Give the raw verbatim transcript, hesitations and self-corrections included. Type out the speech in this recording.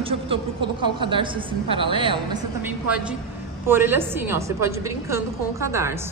A gente optou por colocar o cadarço assim em paralelo, mas você também pode pôr ele assim, ó. Você pode ir brincando com o cadarço.